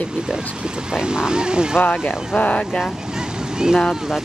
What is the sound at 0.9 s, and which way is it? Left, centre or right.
Speech, right.